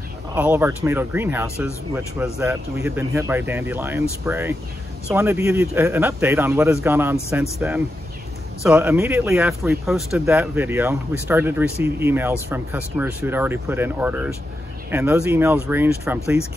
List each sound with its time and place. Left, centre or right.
0.3 s speech: centre